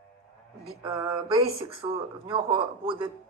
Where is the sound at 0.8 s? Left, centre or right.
Centre.